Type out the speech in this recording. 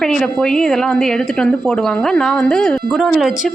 கம்பெனியில் போய் இதெல்லாம் வந்து எடுத்துகிட்டு வந்து போடுவாங்க. நான் வந்து குடோனில் வச்சு.